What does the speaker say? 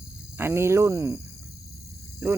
อันนี้รุ่น